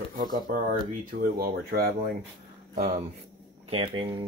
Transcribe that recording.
Hook up our RV to it while we're traveling, camping.